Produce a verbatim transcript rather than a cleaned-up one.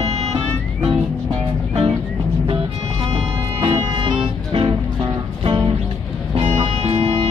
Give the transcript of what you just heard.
(no speech)